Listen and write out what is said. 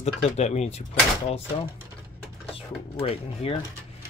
The clip that we need to press also. It's right in here.